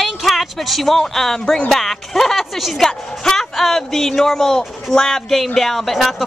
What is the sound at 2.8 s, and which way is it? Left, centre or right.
Speech, centre.